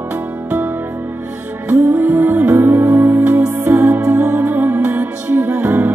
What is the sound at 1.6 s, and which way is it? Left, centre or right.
Music, right.